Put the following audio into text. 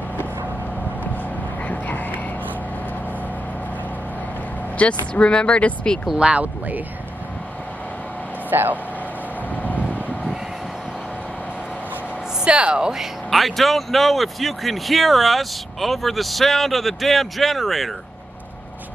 Okay. Just remember to speak loudly. So I don't know if you can hear us over the sound of the damn generator.